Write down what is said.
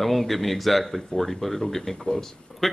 That won't get me exactly 40, but it'll get me close. Quick.